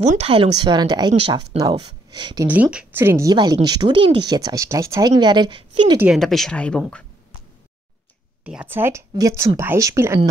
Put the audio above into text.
Wundheilungsfördernde Eigenschaften auf. Den Link zu den jeweiligen Studien, die ich jetzt euch gleich zeigen werde, findet ihr in der Beschreibung. Derzeit wird zum Beispiel an